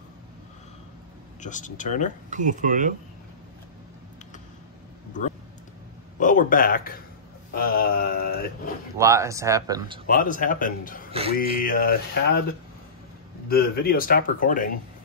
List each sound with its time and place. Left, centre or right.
1.4 s speech: left
2.2 s speech: right
6.1 s speech: left
7.5 s mantra: left
8.9 s speech: centre
10.0 s speech: left
11.1 s speech: centre
11.3 s speech: left
13.5 s speech: left